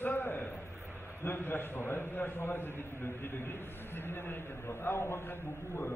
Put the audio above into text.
Sœur de Clash Forest. Clash Forest, c'était une gris de gris. Ici, c'est une américaine. Ah, on regrette beaucoup.